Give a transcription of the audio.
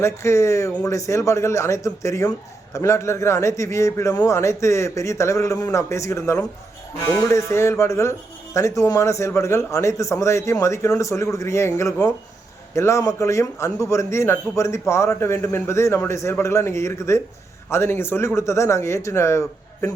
எனக்கு உங்களுடைய செயல்பாடுகள் அனைத்தும் தெரியும். தமிழ்நாட்டில் இருக்கிற அனைத்து விஐபியிடமும் அனைத்து பெரிய தலைவர்களிடமும் நான் பேசிக்கிட்டு இருந்தாலும் உங்களுடைய செயல்பாடுகள் தனித்துவமான செயல்பாடுகள், அனைத்து சமுதாயத்தையும் மதிக்கணும்னு சொல்லிக் கொடுக்குறீங்க. எங்களுக்கும் எல்லா மக்களையும் அன்பு பொருந்தி நட்பு பொருந்தி பாராட்ட வேண்டும் என்பது நம்மளுடைய செயல்பாடுகளாக நீங்கள் இருக்குது. அதை நீங்கள் சொல்லிக் கொடுத்ததை நாங்கள் ஏற்று. பின்.